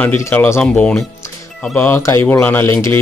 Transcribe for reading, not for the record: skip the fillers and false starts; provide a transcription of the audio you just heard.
പൊള്ളാണ്ടിരിക്കാനുള്ള സംഭവമാണ്. അപ്പോൾ കൈ പൊള്ളാൻ അല്ലെങ്കിൽ.